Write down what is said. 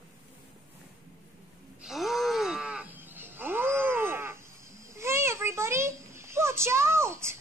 Hey, everybody! Watch out!